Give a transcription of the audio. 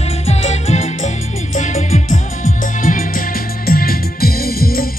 अनंत जीवन पावा। प्रभु।